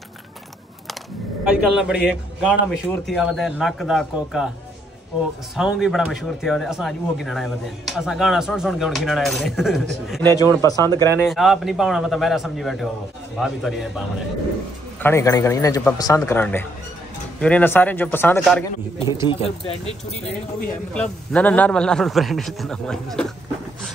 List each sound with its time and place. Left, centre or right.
1.4 s speech: centre
5.6 s speech: centre
11.1 s speech: centre
15.0 s a man's voice: centre
19.2 s speech: centre
20.9 s speech: centre